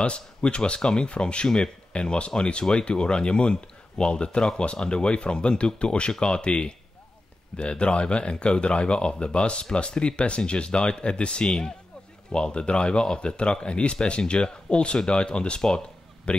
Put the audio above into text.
Bus, which was coming from Tsumeb and was on its way to Oranjemund, while the truck was underway from Windhoek to Oshakati. The driver and co-driver of the bus plus three passengers died at the scene, while the driver of the truck and his passenger also died on the spot.